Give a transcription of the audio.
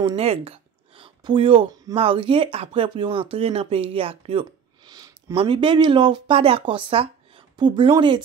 Yon nèg pou yo marye aprè pou yo antre nan peyi ak yo. Manmi Baby Love pa dakò sa pou Blondedy.